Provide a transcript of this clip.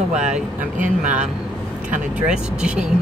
The way, I'm in my kind of dress jeans.